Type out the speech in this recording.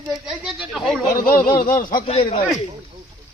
ধরো ধরো ধরো ধরো, শক্ত করে ধরো।